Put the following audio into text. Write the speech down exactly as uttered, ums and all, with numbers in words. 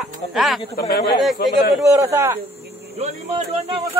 Ah, tiga puluh dua rosak. Dua lima, dua enam rosak.